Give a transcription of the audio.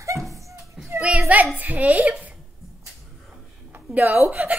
Wait, is that tape? No.